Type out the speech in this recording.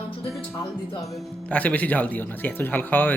শুধু একটু ঝাল দিতে হবে। আচ্ছা বেশি ঝাল দিও না, এত ঝাল খাওয়া।